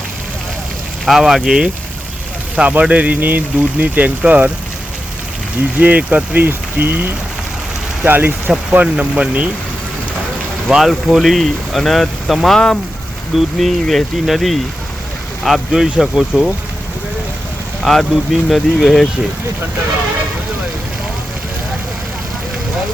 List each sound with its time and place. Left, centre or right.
1.0 s speech: centre
2.6 s speech: right
5.8 s speech: right
10.8 s speech: centre
18.1 s speech: centre